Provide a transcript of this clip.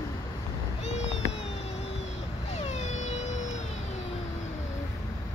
(no speech)